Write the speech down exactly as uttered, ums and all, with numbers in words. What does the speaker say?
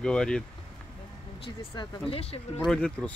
Говорит. Чудеса там леший бродит. Бродит.